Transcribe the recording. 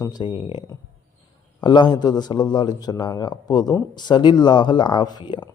செய்யுங்க. அல்லாஹ் தூதர் ஸல்லல்லாஹு அலைஹி சொன்னாங்க, அப்போதும் சலில்லாஹல் ஆஃபியா.